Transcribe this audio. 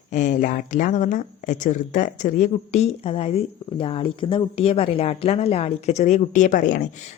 ലാട്ടില എന്ന് പറഞ്ഞാൽ ചെറിയ കുട്ടി, അതായത് ലാളിക്കുന്ന കുട്ടിയെ പറയും. ലാട്ടില എന്നാൽ ലാളിക്ക, ചെറിയ കുട്ടിയെ പറയാണ്.